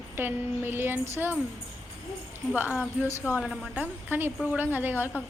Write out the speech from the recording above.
10 millions views కావాలన్నమాట. కానీ ఇప్పుడు కూడా అదే కావాలి. కాకపోతే.